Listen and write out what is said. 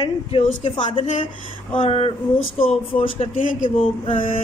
जो उसके फादर हैं और वो उसको फोर्स करते हैं कि वो।